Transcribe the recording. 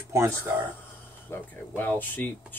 Porn star. Okay, well, she